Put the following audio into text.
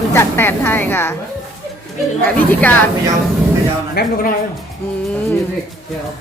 จัดแตนให้ค่ะ วิธีการ แม่มลูกน้อย อืม